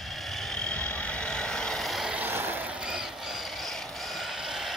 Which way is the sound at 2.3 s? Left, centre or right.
Right.